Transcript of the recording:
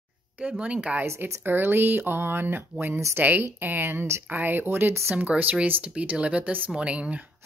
Good morning, guys. It's early on Wednesday, and I ordered some groceries to be delivered this morning.